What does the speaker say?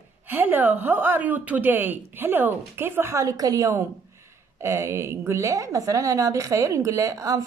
Hello, how are you today؟ Hello، كيف حالك اليوم؟ نقول له مثلا أنا بخير، نقول له I'm.